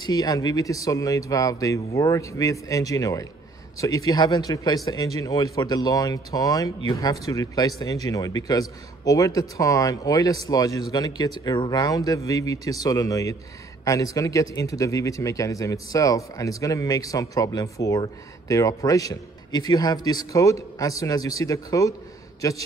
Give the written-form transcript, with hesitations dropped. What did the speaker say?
And VVT solenoid valve, they work with engine oil. So if you haven't replaced the engine oil for the long time, you have to replace the engine oil, because over the time, oil sludge is going to get around the VVT solenoid and it's going to get into the VVT mechanism itself, and it's going to make some problem for their operation. If you have this code, as soon as you see the code, just